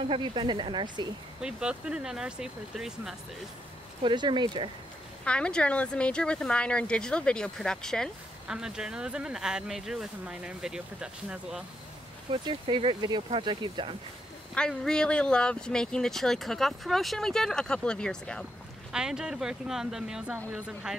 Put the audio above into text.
Long have you been in NRC? We've both been in NRC for 3 semesters. What is your major? I'm a journalism major with a minor in digital video production. I'm a journalism and ad major with a minor in video production as well. What's your favorite video project you've done? I really loved making the chili cook-off promotion we did a couple of years ago. I enjoyed working on the Meals on Wheels of High